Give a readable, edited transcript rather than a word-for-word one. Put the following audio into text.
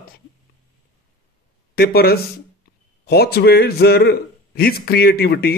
ते परस होच वेळ जर हीच क्रिएटिविटी.